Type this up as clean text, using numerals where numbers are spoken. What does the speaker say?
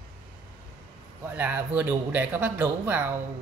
Gọi là vừa đủ để các bác đấu vào.